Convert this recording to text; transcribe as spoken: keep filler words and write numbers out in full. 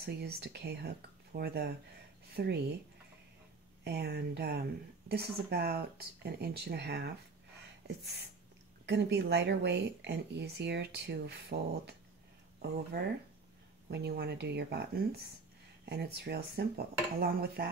Used a K-hook for the three, and um, this is about an inch and a half. It's gonna be lighter weight and easier to fold over when you wanna do your buttons, and it's real simple. Along with that,